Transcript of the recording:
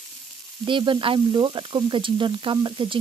Dei ban ai mluh katkum ka jingdonkam bad ka jing.